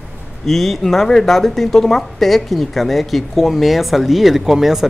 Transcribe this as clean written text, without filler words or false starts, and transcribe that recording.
E na verdade tem toda uma técnica, né, que começa ali, ele começa